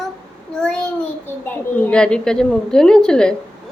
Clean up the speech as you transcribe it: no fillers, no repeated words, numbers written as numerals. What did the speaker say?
ধুয়ে নিচ্ছি। ড্যাডির কাছে মুখ ধুয়ে নিয়েছিলে?